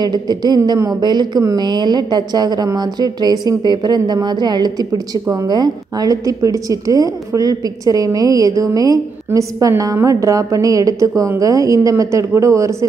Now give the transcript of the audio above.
எடுத்துட்டு இந்த மொபைலுக்கு மேலே டச் ஆகிற மாதிரி ட்ரேசிங் பேப்பரை இந்த மாதிரி அழுத்தி பிடிச்சிக்கோங்க. அழுத்தி பிடிச்சிட்டு ஃபுல் பிக்சரையுமே எதுவுமே மிஸ் பண்ணாமல் ட்ரா பண்ணி எடுத்துக்கோங்க. இந்த மெத்தட் கூட ஒரு சில